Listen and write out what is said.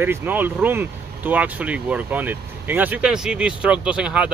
There is no room to actually work on it. And as you can see, this truck doesn't have